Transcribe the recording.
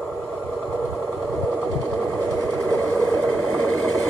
(no speech)